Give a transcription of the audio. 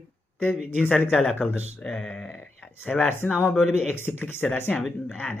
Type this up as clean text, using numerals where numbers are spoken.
De cinsellikle alakalıdır. Yani seversin ama böyle bir eksiklik hissedersin. Yani.